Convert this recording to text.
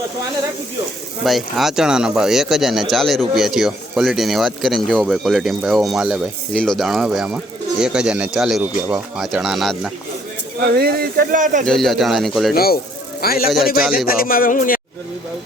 ભાઈ, આ ચણાનો ભાવ 1040 રૂપિયા થયો. ક્વોલિટીની વાત કરીને જુઓ ભાઈ, ક્વોલિટીમાં ભાઈ એવો માલ હે ભાઈ, લીલો દાણો હે ભાઈ આમાં. 1040 રૂપિયા ભાવ આ ચણાના આજના. જોઈ લો ચણાની ક્વોલિટી. 1040 ભાવ. હું.